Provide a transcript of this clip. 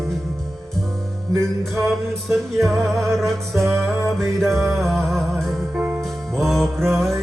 หนึ่งคำสัญญารักษาไม่ได้ บอกไร